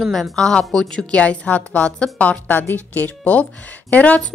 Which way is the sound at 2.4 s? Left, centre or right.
Left.